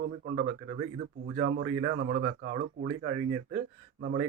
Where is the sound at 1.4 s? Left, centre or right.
Right.